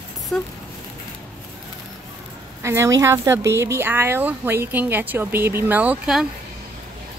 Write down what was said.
And then we have the baby aisle where you can get your baby milk.